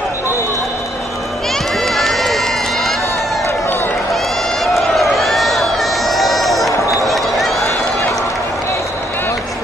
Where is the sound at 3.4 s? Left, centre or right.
Left.